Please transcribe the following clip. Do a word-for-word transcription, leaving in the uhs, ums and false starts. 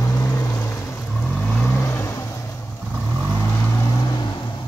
(no speech)